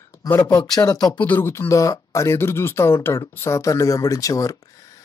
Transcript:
మన పక్షాన తప్పు దొరుకుతుందా అని ఎదురు చూస్తూ ఉంటాడు సాతాన్ని వెంబడించేవారు.